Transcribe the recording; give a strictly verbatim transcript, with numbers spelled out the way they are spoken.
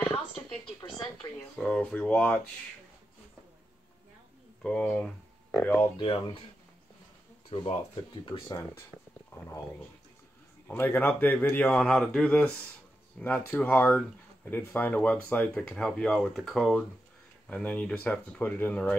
House to fifty percent for you. So if we watch, boom, they all dimmed to about fifty percent on all of them. I'll make an update video on how to do this. Not too hard. I did find a website that can help you out with the code, and then you just have to put it in the right